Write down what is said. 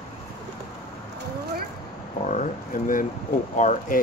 R. R, and then, oh, R-A.